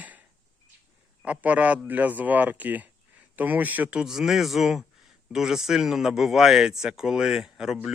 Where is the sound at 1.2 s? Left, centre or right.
Right.